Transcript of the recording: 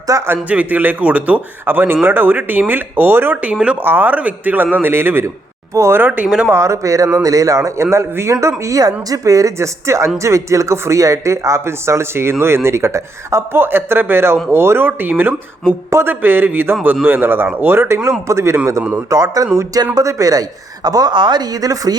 5 വ്യക്തികളിലേക്ക് കൊടുത്തു. അപ്പോൾ നിങ്ങളുടെ ഒരു ടീമിൽ ഓരോ ടീമിലും 6 വ്യക്തികൾ എന്ന നിലയിൽ വരും. ഇപ്പോൾ ഓരോ ടീമിലും 6 പേരെന്ന നിലയിലാണ്. എന്നാൽ വീണ്ടും ഈ 5 പേര് ജസ്റ്റ് 5 വ്യക്തികൾക്ക് ഫ്രീ ആയിട്ട് ആപ്പ് ഇൻസ്റ്റാൾ ചെയ്യുന്നു എന്നിരിക്കട്ടെ. അപ്പോൾ എത്ര പേരാവും? ഓരോ ടീമിലും 30 പേര് വീതം വന്നു എന്നുള്ളതാണ്. ഓരോ ടീമിലും 30 പേരും വീതം വന്നു. ടോട്ടൽ 150 പേരായി. അപ്പോൾ ആ രീതിയിൽ ഫ്രീ.